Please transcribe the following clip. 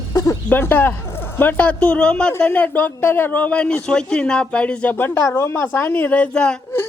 બટા, બટા, તું રોમા, તને ડોક્ટરે રોવાની સોખી ના પાડી છે. બટા, રોમા, સાની રહી જા.